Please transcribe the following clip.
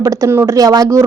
ಬಿಡ್ತೀನಿ ನೋಡ್ರಿ. ಯಾವಾಗ ಇವ್ರು.